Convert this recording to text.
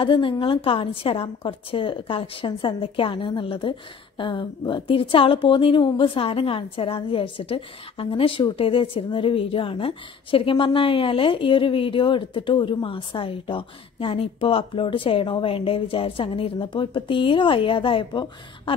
അത് നിങ്ങളും കാണിച്ചു തരാം കുറച്ച് കളക്ഷൻസ് എന്തൊക്കെയാണ് എന്നുള്ളത്. തിരിച്ചാൾ പോകുന്നതിന് മുമ്പ് സാധനം കാണിച്ചു തരാമെന്ന് വിചാരിച്ചിട്ട് അങ്ങനെ ഷൂട്ട് ചെയ്ത് വെച്ചിരുന്നൊരു വീഡിയോ ആണ്. ശരിക്കും പറഞ്ഞു കഴിഞ്ഞാൽ ഈ ഒരു വീഡിയോ എടുത്തിട്ട് ഒരു മാസമായിട്ടോ. ഞാനിപ്പോൾ അപ്ലോഡ് ചെയ്യണോ വേണ്ടേ വിചാരിച്ച് അങ്ങനെ ഇരുന്നപ്പോൾ ഇപ്പോൾ തീരെ വയ്യാതായപ്പോൾ.